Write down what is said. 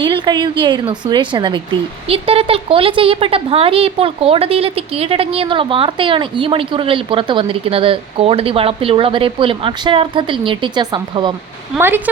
ജയിലിൽ കഴിയുകയായിരുന്നു സുരേഷ് എന്ന വ്യക്തി. ഇത്തരത്തിൽ കൊല ചെയ്യപ്പെട്ട ഭാര്യ ഇപ്പോൾ കോടതിയിലെത്തി കീഴടങ്ങിയെന്നുള്ള വാർത്തയാണ് ഈ മണിക്കൂറുകളിൽ പുറത്തു വന്നിരിക്കുന്നത്. കോടതി വളപ്പിലുള്ളവരെ പോലും അക്ഷരാർത്ഥത്തിൽ ഞെട്ടിച്ച സംഭവം. മരിച്ച